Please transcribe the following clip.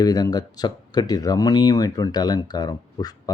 విధంగా చక్కటి రమణీయమైనటువంటి అలంకారం, పుష్ప.